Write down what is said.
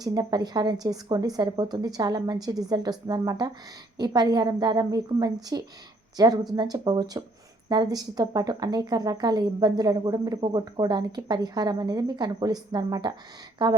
చిన్న పరిహారం చేసుకోండి, సరిపోతుంది. చాలా మంచి రిజల్ట్ వస్తుందన్నమాట. ఈ పరిహారం ద్వారా మీకు మంచి జరుగుతుందని చెప్పవచ్చు. నరదిష్టితో పాటు అనేక రకాల ఇబ్బందులను కూడా మీరు పోగొట్టుకోవడానికి పరిహారం అనేది మీకు అనుకూలిస్తుంది అనమాట. కాబట్టి.